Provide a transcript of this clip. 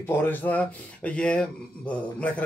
Poreza je mlekara.